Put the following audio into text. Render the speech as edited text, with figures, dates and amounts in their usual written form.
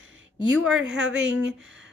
You are having